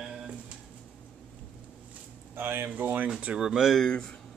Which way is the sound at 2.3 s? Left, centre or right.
Right.